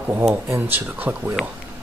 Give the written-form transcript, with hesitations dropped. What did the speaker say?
Alcohol into the click wheel.